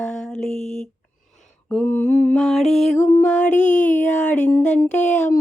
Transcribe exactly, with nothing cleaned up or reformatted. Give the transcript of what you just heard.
గుమ్మాడి గుమ్మాడి ఆడిందంటే.